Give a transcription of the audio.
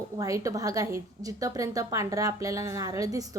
White भाग आहे, जिथंपर्यंत पांढरा आपल्याला नारळ दिसतो.